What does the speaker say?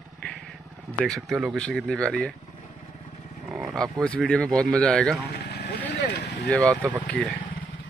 देख सकते हो लोकेशन कितनी प्यारी है और आपको इस वीडियो में बहुत मज़ा आएगा, ये बात तो पक्की है।